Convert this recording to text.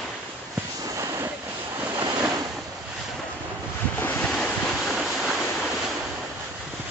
(no speech)